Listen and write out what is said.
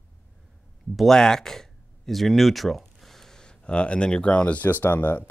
Black is your neutral. And then your ground is just on the